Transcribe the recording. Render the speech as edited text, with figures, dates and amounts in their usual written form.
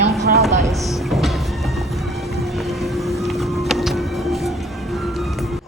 Paradise.